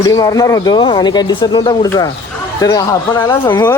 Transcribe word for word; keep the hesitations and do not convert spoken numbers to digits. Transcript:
उडी मारणार होतो आणि काही दिसत नव्हता पुढचा, तर हा पण आला समोर.